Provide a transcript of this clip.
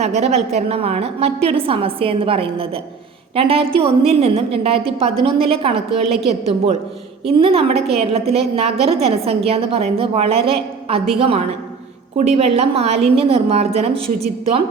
നഗരവൽക്കരണമാണ് മറ്റൊരു സമസ്യ എന്ന് പറയുന്നത്. 2001-ൽ നിന്നും 2011-ലെ കണക്കുകളിലേക്ക് എത്തുമ്പോൾ ഇന്ന് നമ്മുടെ കേരളത്തിലെ നഗര ജനസംഖ്യ എന്ന് പറയുന്നത് വളരെ അധികമാണ്. കുടിവെള്ളം, മാലിന്യ നിർമ്മാർജ്ജനം, ശുചിത്വം.